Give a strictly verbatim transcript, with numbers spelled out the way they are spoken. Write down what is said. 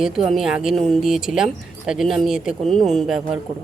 যেহেতু আমি আগে নুন দিয়েছিলাম, তার জন্য আমি এতে কোনো নুন ব্যবহার করব।